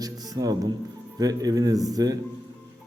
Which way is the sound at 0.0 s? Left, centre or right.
Centre.